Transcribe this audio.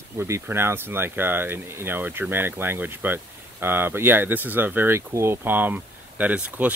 Would be pronounced in like in, you know, a Germanic language, but yeah, this is a very cool palm that is closer.